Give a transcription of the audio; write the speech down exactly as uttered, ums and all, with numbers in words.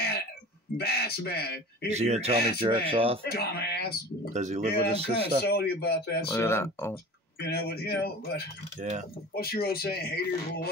Bass man. Is he gonna tell me jerks off? Dumbass. yeah, Does he live with his I'm kind of sister? salty about that. Look at that. Oh. You know, but you know, but Yeah. What's your old saying? Haters will.